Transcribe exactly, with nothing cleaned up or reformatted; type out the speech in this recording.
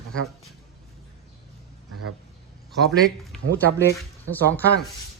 นะครับ นะครับ ขอบเหล็ก หูจับเหล็กทั้งสองข้าง